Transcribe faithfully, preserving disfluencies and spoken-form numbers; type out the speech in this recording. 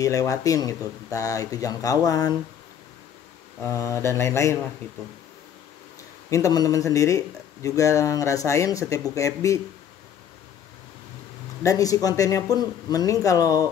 Dilewatin gitu, entah itu jangkauan eh, dan lain-lain lah gitu. Mungkin teman-teman sendiri juga ngerasain setiap buka F B dan isi kontennya pun mending kalau.